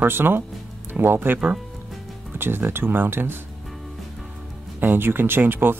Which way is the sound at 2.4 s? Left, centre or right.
Right.